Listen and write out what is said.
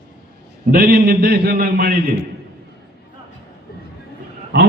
Dairy ನಿರ್ದೇಶಕನಾಗಿ ಮಾಡಿದ್ದೀನಿ.